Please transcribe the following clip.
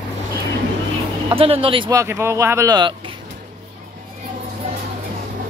I don't know if Noddy's working, but we'll have a look.